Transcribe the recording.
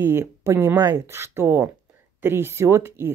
И понимают, что трясет их.